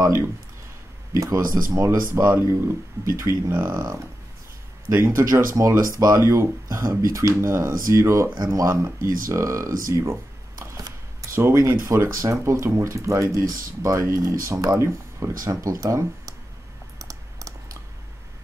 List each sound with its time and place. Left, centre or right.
0.0 s speech: right
3.5 s speech: right
4.9 s speech: right
11.3 s speech: right
17.0 s computer keyboard: right